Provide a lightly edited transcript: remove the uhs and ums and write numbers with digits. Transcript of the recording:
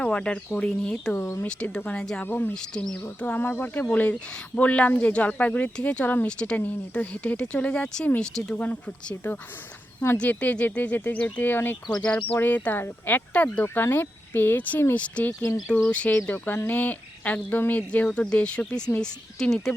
Order করিনি। তো মিষ্টির দোকানে যাব, মিষ্টি নিব। তো আমার বরকে বললাম যে জলপাইগুড়ির থেকে চলো মিষ্টিটা নিয়ে নিই। তো হেঁটে হেঁটে চলে যাচ্ছি, মিষ্টির দোকান খুঁজছি। তো যেতে যেতে যেতে যেতে অনেক খোঁজার পরে তার একটা দোকানে পেয়েছি মিষ্টি, কিন্তু সেই দোকানে একদমই যেহেতু 150 পিস মিষ্টি নিতে।